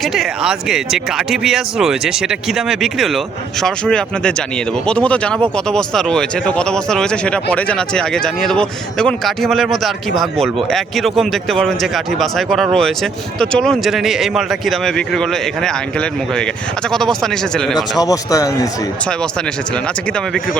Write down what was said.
মার্কেটে আজকে যে কাঠি পেঁয়াজ রয়েছে সেটা কী দামে বিক্রি হলো সরাসরি আপনাদের জানিয়ে দেবো। প্রথমত জানাবো কত বস্তা রয়েছে, তো কত বস্তা রয়েছে সেটা পরে জানাচ্ছি, আগে জানিয়ে দেবো। দেখুন কাঠি মালের মধ্যে আর কি ভাগ বলবো, একই রকম দেখতে পারবেন যে কাঠি বাছাই করা রয়েছে। তো চলুন জেনে নিই এই মালটা কী দামে বিক্রি করলো এখানে আঙ্কেলের মুখে থেকে। আচ্ছা, কত বস্তা নিয়ে এসেছিলেন এই মালটা? এটা 6 বস্তা নিয়েছি। 6 বস্তা নিয়ে এসেছিলেন। আচ্ছা, কী দামে বিক্রি?